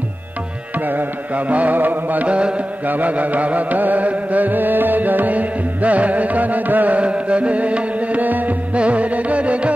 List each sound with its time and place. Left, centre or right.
0.7 s music: right
2.2 s music: right
2.8 s music: right